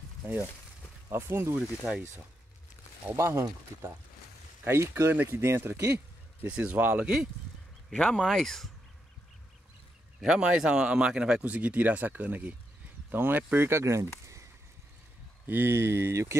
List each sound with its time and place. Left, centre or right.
0.2 s speech: right
3.1 s speech: right
6.4 s speech: right
7.9 s speech: centre
10.2 s speech: centre
11.4 s speech: right
13.7 s speech: right
15.4 s speech: right